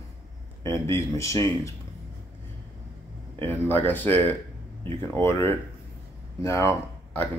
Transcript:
And these machines. And like I said, you can order it now. I can.